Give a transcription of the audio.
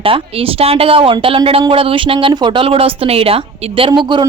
Instant గా వంటలు వండడం కూడా చూసినాం కానీ ఫోటోలు కూడా వస్తున్నాయి. ఈడ ఇద్దరు ముగ్గురు.